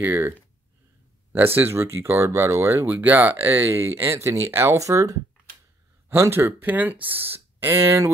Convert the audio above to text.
Here. That's his rookie card, by the way. We got a Anthony Alford, Hunter Pence, and